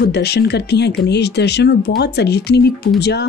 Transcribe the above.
वो दर्शन करती हैं, गणेश दर्शन और बहुत सारी जितनी भी पूजा।